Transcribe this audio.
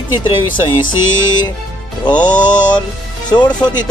થી 2380, ધ્રોલ 1600થી.